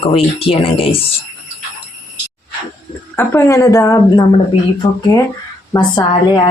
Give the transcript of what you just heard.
Wait ചെയ്യണം guys. അപ്പോൾ ഇങ്ങനെ ഇതാ നമ്മുടെ ബീഫൊക്കെ മസാല.